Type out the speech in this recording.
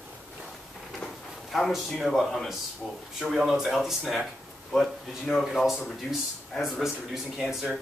How much do you know about hummus? Well, sure, we all know it's a healthy snack, but did you know it could also has the risk of reducing cancer?